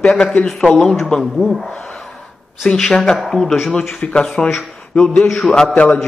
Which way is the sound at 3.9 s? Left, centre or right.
Centre.